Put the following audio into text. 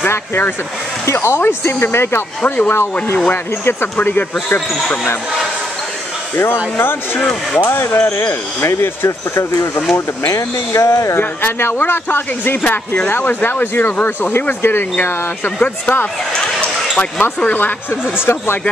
Zach Harrison. He always seemed to make out pretty well when he went. He'd get some pretty good prescriptions from them. You know, I'm not sure why that is. Maybe it's just because he was a more demanding guy. Or... Yeah, and now we're not talking Z-Pak here. That was Universal. He was getting some good stuff, like muscle relaxants and stuff like that.